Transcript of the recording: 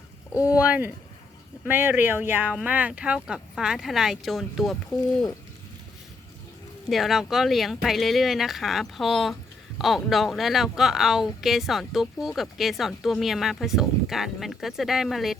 อ้วน ไม่เรียวยาวมากเท่ากับฟ้าทลายโจรตัวผู้ เดี๋ยวเราก็เลี้ยงไปเรื่อยๆนะคะ พอออกดอกแล้วเราก็เอาเกสรตัวผู้กับเกสรตัวเมียมาผสมกัน มันก็จะได้เมล็ด